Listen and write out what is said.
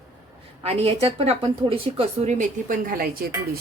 आणि याच्यात पण आपण थोडीशी कसुरी मेथी पण घालायची आहे थोडीशी.